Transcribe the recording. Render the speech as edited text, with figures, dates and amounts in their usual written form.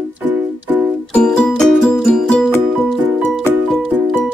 (no speech)